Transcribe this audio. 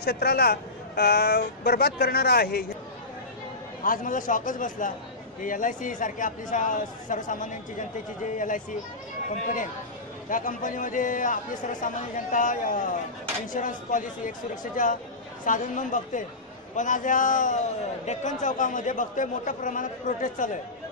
क्षेत्राला बर्बाद करणारा आहे. आज मला शॉकच बसला की LIC सारखी आपली सर्वसामान्यांची जनतेची जे LIC company आहे, त्या कंपनीमध्ये आपली सर्वसामान्य जनता इन्शुरन्स पॉलिसी एक सुरक्षेच्या साधन म्हणून बघते, पण आज या डेक्कन चौकामध्ये बघतोय मोठ्या प्रमाणात प्रोटेस्ट चालू आहे.